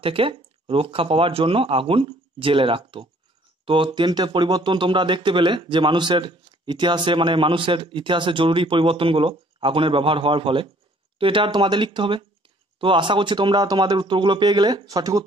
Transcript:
থেকে রক্ষা পাওয়ার জন্য আগুন জ্বেলে রাখতো। তো তিনটে পরিবর্তন তোমরা দেখতে পেলে যে মানুষের ইতিহাসে, মানে মানুষের ইতিহাসে জরুরি পরিবর্তনগুলো আগুনের ব্যবহার হওয়ার ফলে। তো এটা তোমাদের লিখতে হবে। তো আশা করছি তোমরা তোমাদের উত্তরগুলো পেয়ে গেলে সঠিক।